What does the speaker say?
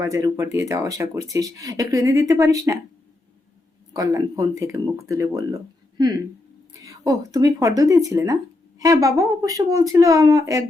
বাজার উপর দিয়ে যাওয়া আসা করছিস, একটু এনে দিতে পারিস না? কল্যাণ ফোন থেকে মুখ তুলে বলল, হুম। ওহ, তুমি ফর্দ দিয়েছিলে না? হ্যাঁ, বাবা অবশ্য বলছিল আমার এক।